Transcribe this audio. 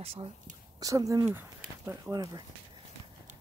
I saw something move, but whatever.